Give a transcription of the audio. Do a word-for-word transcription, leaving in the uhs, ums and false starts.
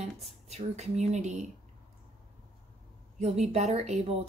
Through community, you'll be better able